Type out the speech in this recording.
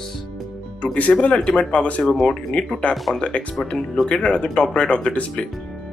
To disable Ultimate Powersaver mode, you need to tap on the X button located at the top right of the display.